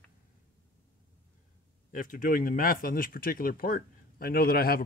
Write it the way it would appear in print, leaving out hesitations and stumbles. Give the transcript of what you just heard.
After doing the math on this particular part, I know that I have